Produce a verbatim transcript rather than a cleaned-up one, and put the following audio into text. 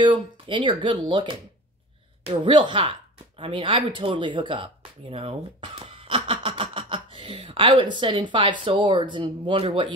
And you're good looking. You're real hot. I mean, I would totally hook up, you know. I wouldn't set in five swords and wonder what you